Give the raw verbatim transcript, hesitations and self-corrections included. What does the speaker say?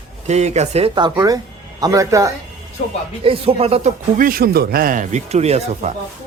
ঠিক আছে, তারপরে আমরা একটা সোফা। এই সোফাটা তো খুবই সুন্দর। হ্যাঁ, ভিক্টোরিয়া সোফা।